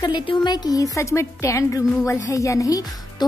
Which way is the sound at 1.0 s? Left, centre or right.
Left.